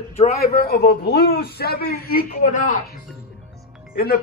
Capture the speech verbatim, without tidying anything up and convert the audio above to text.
Driver of a blue Chevy Equinox in the